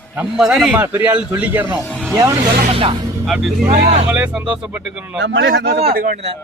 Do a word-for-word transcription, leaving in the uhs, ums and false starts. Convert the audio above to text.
நம்ம தான் நம்ம பெரிய ஆளு சொல்லிக்கிறணும், எவனும் சொல்ல மாட்டான். அப்படி சொல்லி நம்மளே சந்தோஷப்பட்டுக்கணும். நம்மளே சந்தோஷப்பட்டுக்க வேண்டியது.